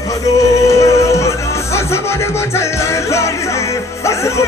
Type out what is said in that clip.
I some of them a tell lie for me. I said.